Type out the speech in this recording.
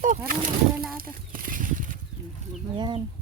To. Tara na, tara na ate. Ayan.